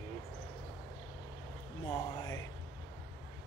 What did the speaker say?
My.